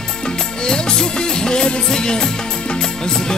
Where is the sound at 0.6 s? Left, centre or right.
Left.